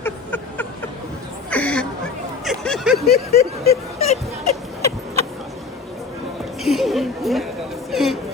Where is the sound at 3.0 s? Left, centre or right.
Left.